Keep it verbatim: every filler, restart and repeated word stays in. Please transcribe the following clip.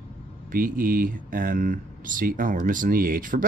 B E N C. Oh, we're missing the H for